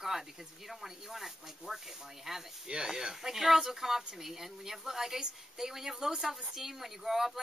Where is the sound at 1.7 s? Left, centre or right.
Right.